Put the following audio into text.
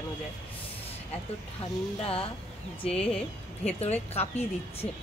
যায়। এত ঠান্ডা যে ভেতরে কাঁপিয়ে দিচ্ছে।